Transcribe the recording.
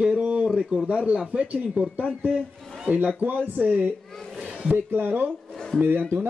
Quiero recordar la fecha importante en la cual se declaró mediante una